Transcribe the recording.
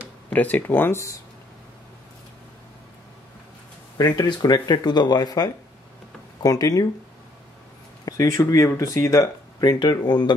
Press it once. Printer is connected to the Wi-Fi. Continue. So you should be able to see the printer on the